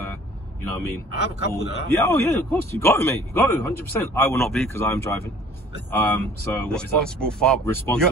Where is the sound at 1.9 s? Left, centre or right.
Centre.